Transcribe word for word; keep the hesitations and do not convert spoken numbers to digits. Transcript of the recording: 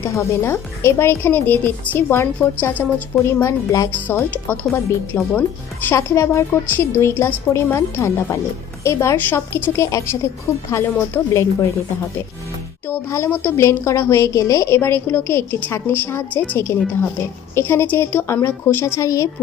হবে না। এবার এখানে দিয়ে দিচ্ছি ওয়ান ফোর চা চামচ পরিমাণ ব্ল্যাক সল্ট অথবা বিট লবণ, সাথে ব্যবহার করছি দুই গ্লাস পরিমাণ ঠান্ডা পানি। এবার সব কিছুকে একসাথে খুব ভালো মতো ব্লেন্ড করে নিতে হবে। তো ভালো মতো ব্লেন্ড করা হয়ে গেলে এবার এগুলোকে একটি ছাঁকনির সাহায্যে ছেঁকে নিতে হবে। এখানে যেহেতু আমরা খোসা ছাড়িয়ে